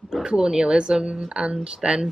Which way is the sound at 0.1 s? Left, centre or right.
Right.